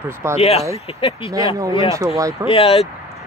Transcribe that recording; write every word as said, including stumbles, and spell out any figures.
Yeah. By the way. Manual Yeah, yeah. windshield wiper. Yeah.